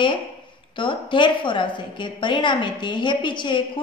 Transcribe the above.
તો ધેરફોર આવશે કે પરિણામે તે હેપી છે.